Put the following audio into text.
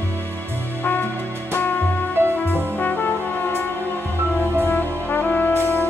(no speech)